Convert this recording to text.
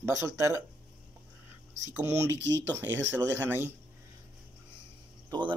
Va a soltar así como un liquidito, ese se lo dejan ahí. Toda